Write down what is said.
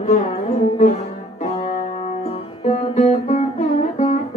(no speech)